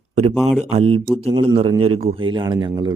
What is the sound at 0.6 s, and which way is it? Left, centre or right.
A man's voice, right.